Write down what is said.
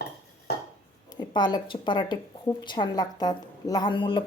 हे पालकचे पराठे खूप छान लागतात, लहान मुलं.